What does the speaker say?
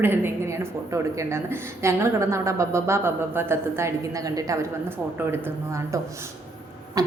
എങ്ങനെയാണ് ഫോട്ടോ എടുക്കേണ്ടതെന്ന്. ഞങ്ങൾ കിടന്ന് അവിടെ ബബ്ബബ്ബ ബബ്ബബ്ബ തത്തത്ത അടിക്കുന്ന കണ്ടിട്ട് അവർ വന്ന് ഫോട്ടോ എടുത്തു തന്നതാണ് കേട്ടോ.